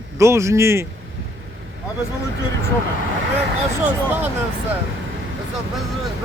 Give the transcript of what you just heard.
Должні. А без волонтерів що ми? А що, стане все? Без